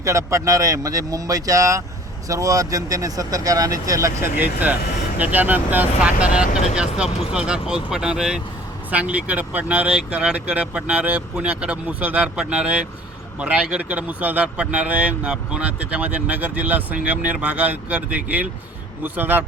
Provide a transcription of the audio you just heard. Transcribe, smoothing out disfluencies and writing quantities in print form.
कडे पडणार आहे. म्हणजे मुंबईच्या सर्व जनतेने सतर्क राहण्याचे लक्षात घ्यायचं. त्याच्यानंतर साताऱ्याकडे जास्त मुसळधार पाऊस पडणार आहे, सांगलीकडे पडणार आहे, कराडकडे पडणार आहे, पुण्याकडे मुसळधार पडणार आहे, रायगडकडे मुसळधार पडणार आहे. पुन्हा त्याच्यामध्ये नगर जिल्हा, संगमनेर भागाकडे देखील मुसळधार.